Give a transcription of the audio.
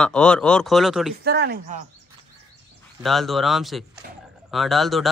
और खोलो थोड़ी। इस तरह नहीं, हाँ डाल दो आराम से। हाँ डाल दो।